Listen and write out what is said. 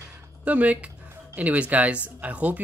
The Mick. Anyways, guys, I hope you